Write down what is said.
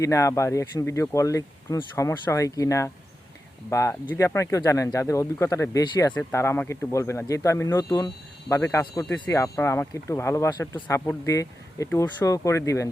কিনা, বা reaction video করলে কোনো সমস্যা হয় কি না, বা যদি আপনারা কেউ জানেন যাদের অভিজ্ঞতাটা বেশি আছে তারা আমাকে একটু বলবেন না। যেহেতু আমি নতুনভাবে কাজ করতেছি, আপনারা আমাকে একটু ভালোবাসা, একটু সাপোর্ট দিয়ে একটু উৎসাহ করে দিবেন।